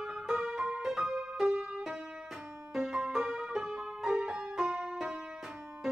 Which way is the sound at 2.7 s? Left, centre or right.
Centre.